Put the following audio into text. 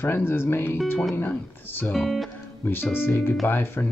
Friends, is May 29th, so we shall say goodbye for now.